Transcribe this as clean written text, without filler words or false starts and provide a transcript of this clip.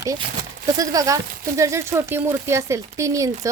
तसंच बघा, तुमच्याकडे जर छोटी मूर्ती असेल 3 इंच.